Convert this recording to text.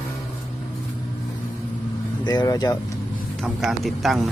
เดี๋ยวเราจะ ทำการติดตั้งนะ